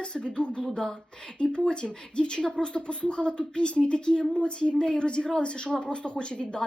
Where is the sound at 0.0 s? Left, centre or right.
Left.